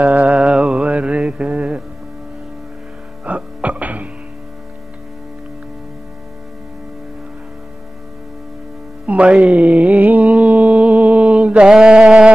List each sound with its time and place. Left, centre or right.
0.0 s music: right
3.3 s music: right
9.0 s music: right
11.7 s a sound: centre